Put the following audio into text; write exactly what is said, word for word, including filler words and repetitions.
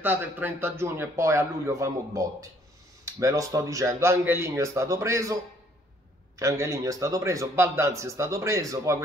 Il trenta giugno e poi a luglio famo botti. Ve lo sto dicendo. Angeliño è stato preso, Angeliño è stato preso, Baldanzi è stato preso, poi.